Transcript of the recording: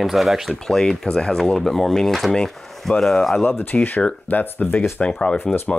That I've actually played because it has a little bit more meaning to me. But I love the t-shirt. That's the biggest thing probably from this month.